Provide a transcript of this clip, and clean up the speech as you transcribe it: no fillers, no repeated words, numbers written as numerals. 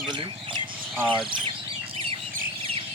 মণ্ডলী, আজ।